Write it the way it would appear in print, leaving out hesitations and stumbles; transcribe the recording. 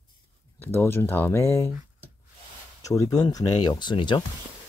넣어준 다음에 조립은 분해의 역순이죠.